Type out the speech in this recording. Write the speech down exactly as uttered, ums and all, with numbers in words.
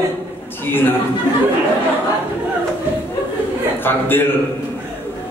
China khat bel.